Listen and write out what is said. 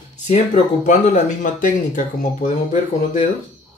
Siempre ocupando la misma técnica, como podemos ver con los dedos.